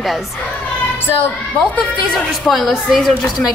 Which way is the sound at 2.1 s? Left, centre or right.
Centre.